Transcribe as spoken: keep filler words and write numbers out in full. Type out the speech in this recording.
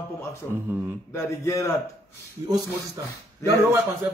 Pump action. Mm-hmm. That the get that. The old small sister. Yes. That wipe herself.